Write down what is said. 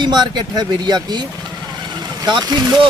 Market है बैरिया की। काफ़ी लोग।